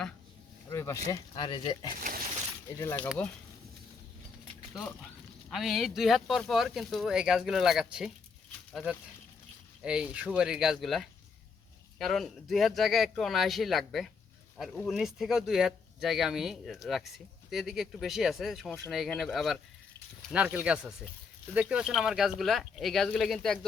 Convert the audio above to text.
আর ওই পাশে, আর এই যে এটা লাগাবো। তো আমি এই 2 হাত পর পর কিন্তু এই গাছগুলো লাগাচ্ছি, অর্থাৎ এই সুপারির গাছগুলা, কারণ 2 হাত জায়গা একটু অনায়াসেই লাগবে। আর নিচ থেকেও 2 হাত জায়গা আমি রাখছি। তো এদিকে একটু বেশি আছে, সমস্যা নেই, এখানে আবার নারকেল গাছ আছে। তো দেখতে পাচ্ছেন আমার গাছগুলা, এই গাছগুলো কিন্তু একদম।